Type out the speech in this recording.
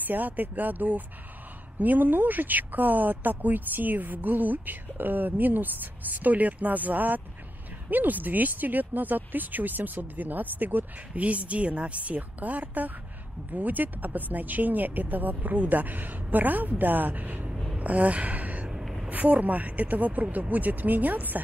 50-х годов. Немножечко так уйти вглубь, минус 100 лет назад, минус 200 лет назад, 1812 год. Везде на всех картах будет обозначение этого пруда. Правда, форма этого пруда будет меняться.